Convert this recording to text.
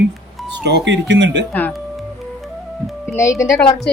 Stock ഇരിക്കുന്നുണ്ട്. പിന്നെ ഇതിന്റെ കളർ.